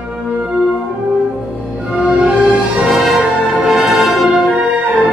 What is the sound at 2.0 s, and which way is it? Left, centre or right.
Music, centre.